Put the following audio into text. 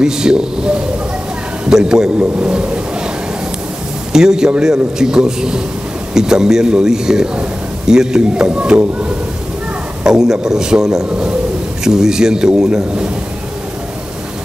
Servicio del pueblo. Y hoy que hablé a los chicos, y también lo dije, y esto impactó a una persona, suficiente una.